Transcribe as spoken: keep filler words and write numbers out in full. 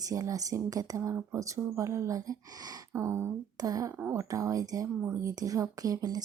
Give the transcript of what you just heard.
সিম খেতে আমার প্রচুর ভালো লাগে। তা ওটা ওই যে মুরগিতে সব খেয়ে ফেলে।